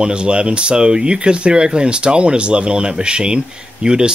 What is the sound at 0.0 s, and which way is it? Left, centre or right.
Speech, right.